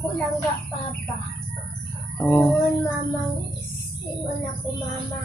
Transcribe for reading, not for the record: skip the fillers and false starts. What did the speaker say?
Langga papa. Oh. Ingon mamang, ingon ako mama.